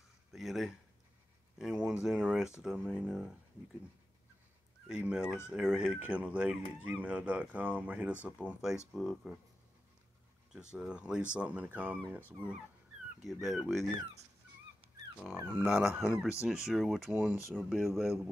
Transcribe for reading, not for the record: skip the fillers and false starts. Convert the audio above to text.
But yeah, anyone's interested, I mean, you can email us, arrowheadkennels80@gmail.com, or hit us up on Facebook, or just leave something in the comments. We'll get back with you. I'm not 100% sure which ones will be available